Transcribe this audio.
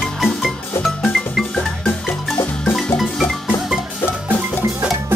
(no speech)